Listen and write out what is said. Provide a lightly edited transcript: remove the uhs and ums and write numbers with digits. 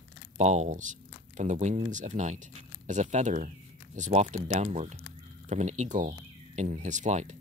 falls from the wings of night, as a feather is wafted downward from an eagle in his flight.